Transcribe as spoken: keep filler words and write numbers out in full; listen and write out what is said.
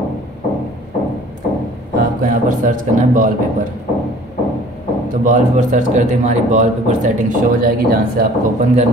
आपको यहाँ पर सर्च करना है वॉलपेपर। तो वॉलपेपर सर्च करते ही हमारी wallpaper setting show हो जाएगी, जहाँ से आपको ओपन करना।